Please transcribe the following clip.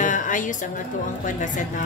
Ayos ang ato ang kwan basta na.